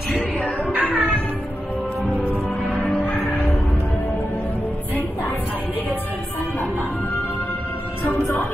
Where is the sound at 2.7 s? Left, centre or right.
Left.